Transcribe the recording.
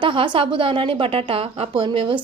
आता हा साबुदाणा आणि बटाटा आपण व्यवस्थित.